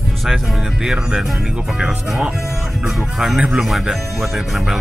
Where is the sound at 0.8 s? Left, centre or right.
Centre.